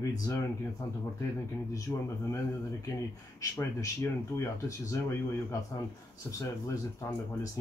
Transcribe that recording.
Ngrit zërin, keni thënë të vërtetën, keni dëgjuar me vëmendje dhe ne keni shpreh dëshirën tuaj atë që zemra juaj ju ka thënë, sepse vëllezërit tanë në Palestinë.